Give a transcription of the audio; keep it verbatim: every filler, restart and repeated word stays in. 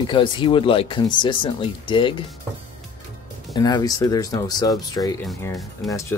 Because he would like consistently dig, and obviously there's no substrate in here, and that's just